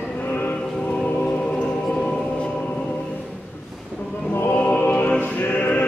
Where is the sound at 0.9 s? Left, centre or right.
Left.